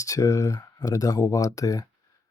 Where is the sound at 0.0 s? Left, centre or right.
Left.